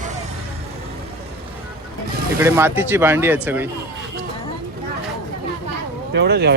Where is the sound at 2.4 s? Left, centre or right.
Centre.